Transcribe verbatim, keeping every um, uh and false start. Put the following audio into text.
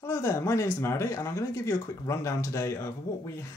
Hello there, my name's Maraday, and I'm going to give you a quick rundown today of what we